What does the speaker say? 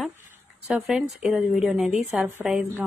So friends, ఈరోజు video అనేది సర్ప్రైజ్గా.